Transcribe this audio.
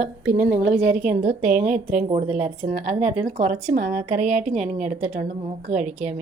പിന്നെ നിങ്ങൾ വിചാരിക്കും എന്തോ തേങ്ങ ഇത്രയും കൂടുതൽ അരച്ചെന്ന്. അതിനകത്ത് നിന്ന് കുറച്ച് മാങ്ങാക്കറിയായിട്ട് ഞാനിങ്ങ് എടുത്തിട്ടുണ്ട് മോക്ക് കഴിക്കാൻ.